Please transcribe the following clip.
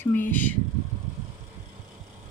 كميش.